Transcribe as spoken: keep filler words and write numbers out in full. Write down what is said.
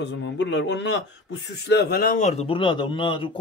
O zaman buralar onlar bu süsler falan vardı buralarda. Onlar.